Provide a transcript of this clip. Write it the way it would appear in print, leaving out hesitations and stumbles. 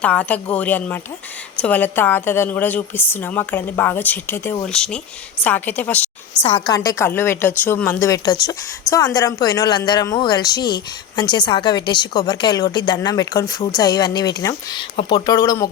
తాత గోరి అనమాట. సో వాళ్ళ తాతదని కూడా చూపిస్తున్నాము. అక్కడ అన్ని బాగా చెట్లు అయితే ఒలిచినాయి. సాకైతే ఫస్ట్ సాక అంటే కళ్ళు పెట్టొచ్చు, మందు పెట్టొచ్చు. సో అందరం పోయిన వాళ్ళు అందరము కలిసి మంచిగా సాక పెట్టేసి కొబ్బరికాయలు కొట్టి దండం పెట్టుకొని ఫ్రూట్స్ అవి అన్నీ పెట్టినాం. మా పొట్టోడు కూడా.